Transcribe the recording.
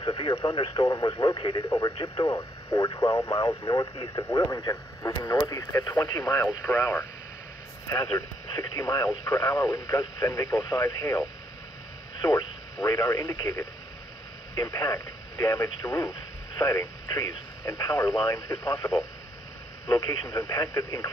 Severe thunderstorm was located over Gypstone, or 12 miles northeast of Wilmington, moving northeast at 20 miles per hour. Hazard, 60 miles per hour wind gusts and nickel-size hail. Source, radar indicated. Impact, damage to roofs, siding, trees, and power lines is possible. Locations impacted include